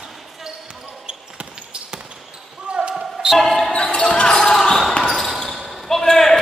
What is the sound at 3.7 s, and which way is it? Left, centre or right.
Basketball bounce, left.